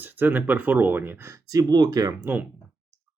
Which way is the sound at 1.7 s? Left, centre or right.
Right.